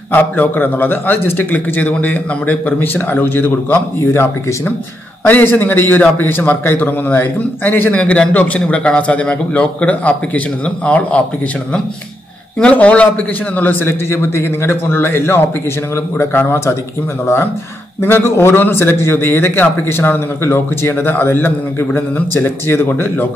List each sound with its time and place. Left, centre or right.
0.1 s a man's voice: left
12.5 s a man's voice: centre; by 16.7 s left
18.0 s a man's voice: left